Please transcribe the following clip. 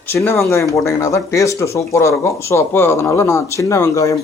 சின்ன வெங்காயம் போட்டிங்கன்னா தான் டேஸ்ட்டு சூப்பராக இருக்கும். ஸோ அப்போ அதனால் நான் சின்ன வெங்காயம்.